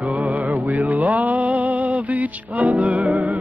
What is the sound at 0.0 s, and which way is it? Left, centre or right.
Music, right.